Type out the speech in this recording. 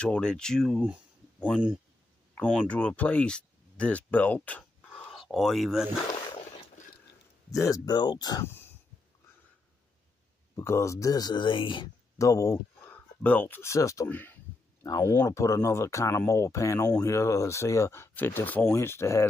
So that you, when going to replace this belt or even this belt, because this is a double belt system. Now I want to put another kind of mower pan on here, say a 54 inch that has